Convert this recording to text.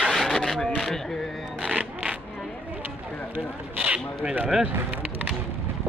Mira, ¿ves?